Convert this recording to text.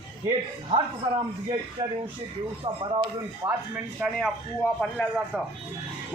हे हा तुकाराम ब्रिगेडच्या दिवशी दिवसा 12 वाजून 5 मिनिटांनी आपोआप हल्ल्या जातं.